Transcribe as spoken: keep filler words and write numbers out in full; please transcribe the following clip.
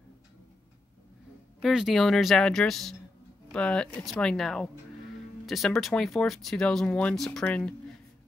Here's the owner's address, but it's mine now. December twenty-fourth, two thousand one, Suprin.